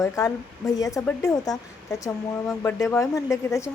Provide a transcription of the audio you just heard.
काल भैयाचा बड्डे होता, त्याच्यामुळं मग बड्डे बॉय म्हणलं की त्याची.